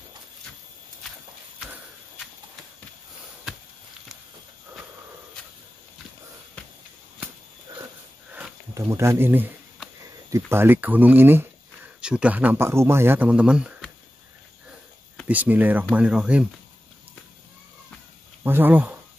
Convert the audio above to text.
Mudah-mudahan ini di balik gunung ini sudah nampak rumah ya teman-teman. Bismillahirrahmanirrahim. Masya Allah.